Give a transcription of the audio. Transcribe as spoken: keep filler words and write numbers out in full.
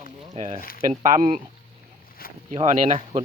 เออเป็นปั๊ม ยี่ห้อนี้นะคุณ